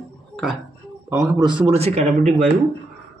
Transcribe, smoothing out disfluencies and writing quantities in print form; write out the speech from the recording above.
আমাকে প্রশ্ন বলেছে ক্যাটাবেটিক বায়ু।